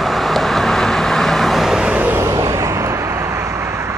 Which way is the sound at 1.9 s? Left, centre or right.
Right.